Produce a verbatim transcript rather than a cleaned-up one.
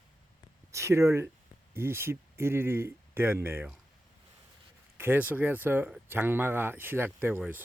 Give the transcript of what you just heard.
칠월 이십일일이 되었네요. 계속해서 장마가 시작되고 있습니다.